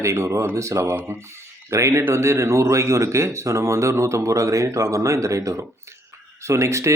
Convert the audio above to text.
500 ரூவா வந்து செலவாகும். கிரைனைட் வந்து 100 ரூவாய்க்கும் இருக்குது. ஸோ நம்ம வந்து ஒரு 150 ரூபா கிரைனைட் வாங்கணும்னா இந்த ரேட் வரும். So next.